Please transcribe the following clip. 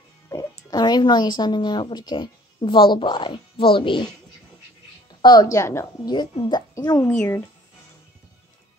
I don't even know what you're sending out, but okay. Vullaby. Vullaby. Oh, yeah, no. You're weird.